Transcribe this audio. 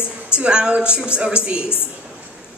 To our troops overseas.